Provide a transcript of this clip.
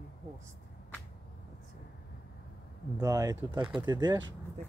ГОСТ. Оце. Да, і тут так от ідеш. Так.